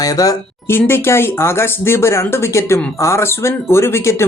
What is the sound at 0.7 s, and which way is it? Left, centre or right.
Speech, left.